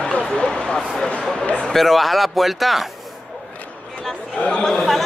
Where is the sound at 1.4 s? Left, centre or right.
Left.